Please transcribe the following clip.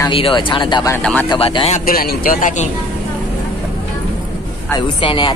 वीरो छाणदा बाणदा माथा बात है अब्दुल्ला नी चौथा की। आई हुसैन।